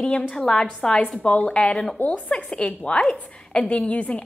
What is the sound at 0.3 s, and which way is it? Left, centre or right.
A woman's voice, centre.